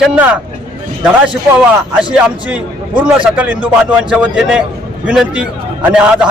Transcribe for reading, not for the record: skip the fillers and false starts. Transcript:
त्यांना धडा शिकवावा अशी आमची पूर्ण सकल हिंदू बांधवांच्या वतीने विनंती. आणि आज.